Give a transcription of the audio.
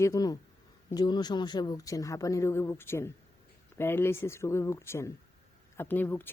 যে কোনো যৌন সমস্যায় ভুগছেন, হাঁপানি রোগে ভুগছেন, প্যারালাইসিস রোগে ভুগছেন, আপনি ভুগছেন।